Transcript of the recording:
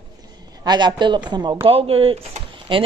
I got Philip some more Go-Gurts. And